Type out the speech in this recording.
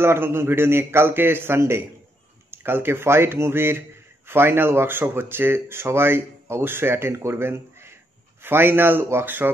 একটা নতুন ভিডিও নিয়ে। কালকে সানডে, কালকে ফাইট মুভির ফাইনাল ওয়ার্কশপ হচ্ছে, সবাই অবশ্যই অ্যাটেন্ড করবেন। Final workshop.